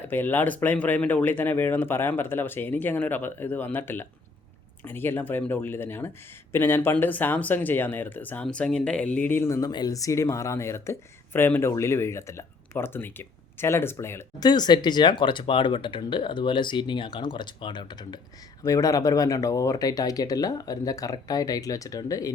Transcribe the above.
ഇപ്പോൾ എല്ലാ ഡിസ്പ്ലേയും ഫ്രെയിമിന്റെ ഉള്ളിൽ തന്നെ വീഴണമെന്ന് പറയാൻ പറ്റത്തില്ല. പക്ഷേ എനിക്കങ്ങനെ ഒരു ഇത് വന്നിട്ടില്ല. എനിക്കെല്ലാം ഫ്രെയിമിന്റെ ഉള്ളിൽ തന്നെയാണ്. പിന്നെ ഞാൻ പണ്ട് സാംസങ് ചെയ്യാൻ നേരത്ത് സാംസങ്ങിന്റെ LED-യിൽ നിന്നും LCD മാറാൻ നേരത്ത് ഫ്രെയിമിന്റെ ഉള്ളിൽ വീഴത്തില്ല, പുറത്ത് നിൽക്കും ചില ഡിസ്പ്ലേകൾ. ഇത് സെറ്റ് ചെയ്യാൻ കുറച്ച് പാടുപെട്ടിട്ടുണ്ട്. അതുപോലെ സീറ്റിംഗ് ആക്കാനും കുറച്ച് പാടുപെട്ടിട്ടുണ്ട്. അപ്പോൾ ഇവിടെ റബ്ബർ ബാൻഡ് ഉണ്ടോ, ഓവർ ടൈറ്റ് ആക്കിയിട്ടില്ല, അതിന്റെ കറക്റ്റായ ടൈറ്റിൽ വെച്ചിട്ടുണ്ട്.